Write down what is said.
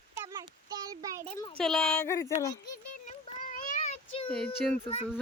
टमाटर बडे. चला घरी चला. हे चिंचचं.